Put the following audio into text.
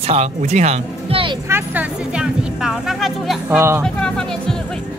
长五金行。对，它的是这样子一包，那它主要会看到上面就是会。